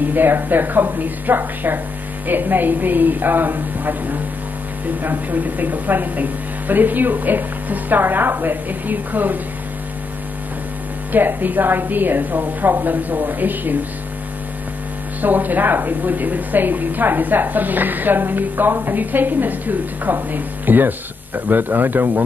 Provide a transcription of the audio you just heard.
Their company structure. It may be, I don't know, I'm sure we could think of plenty of things. But if to start out with, if you could get these ideas or problems or issues sorted out, it would save you time. Is that something you've done when you've gone? Have you taken this to companies? Yes, but I don't want